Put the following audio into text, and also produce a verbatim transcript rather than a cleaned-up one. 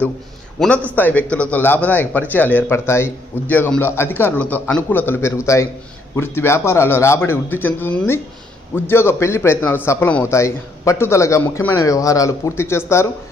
ఉన్నత స్థాయి వ్యక్తులతో లాభదాయక పరిచయాలు ఏర్పడతాయి. ఉద్యోగంలో అధికారులతో అనుకూలతలు పెరుగుతాయి. వృత్తి వ్యాపారాల్లో రాబడి వృద్ధి చెందుతుంది. ఉద్యోగ పెళ్లి ప్రయత్నాలు సఫలమవుతాయి. పట్టుదలగా ముఖ్యమైన వ్యవహారాలు పూర్తి చేస్తారు.